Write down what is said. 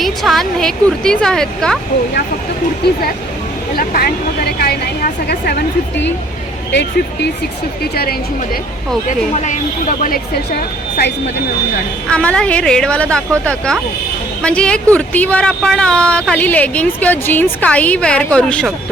छान हे कुर्तीज आहेत का? हो, या फक्त कुर्तीज आहेत. याला पॅन्ट वगैरे काय नाही. ह्या सगळ्या 750, 850, 650च्या रेंजमध्ये. ते तुम्हाला M to XXLच्या साईजमध्ये मिळून जाणार. आम्हाला हे रेडवाला दाखवता का? म्हणजे हे कुर्तीवर आपण खाली लेगिंग्स किंवा जीन्स काही वेअर करू शकतो.